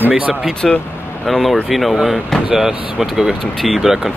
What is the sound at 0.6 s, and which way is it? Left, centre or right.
Speech, centre.